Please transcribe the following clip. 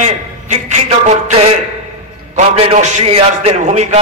দীক্ষিত করতে কমরেড অশ্বিনী দাসদের ভূমিকা।